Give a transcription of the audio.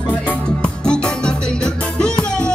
Ku kenn.